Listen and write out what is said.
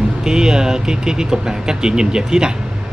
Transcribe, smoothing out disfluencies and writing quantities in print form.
Cái cục này các chị nhìn về phía này.